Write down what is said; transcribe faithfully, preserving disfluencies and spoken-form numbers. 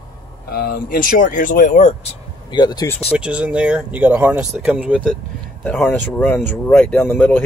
Um, in short, here's the way it works. You got the two switches in there. You got a harness that comes with it. That harness runs right down the middle here.